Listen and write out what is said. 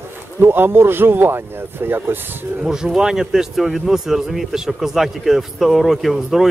Ну, а моржування це якось. Моржування теж цього відноситься, розумієте, що козак тільки в 100 років здоров'я.